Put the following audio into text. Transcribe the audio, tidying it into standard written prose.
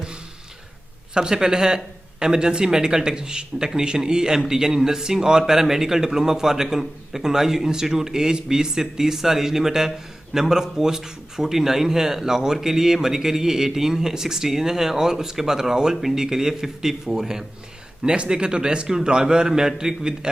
सबसे पहले है emergency medical technician EMT, यानी नर्सिंग और paramedical diploma for recognized institute, age 20 से 30 साल एज लिमिट है। Number of post 49 है लाहौर के लिए, मरी के लिए 18 है, 16 है और उसके बाद रावलपिंडी के लिए 54 है। नेक्स्ट देखें तो rescue driver matric with.